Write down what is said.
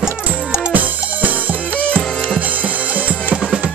(no speech)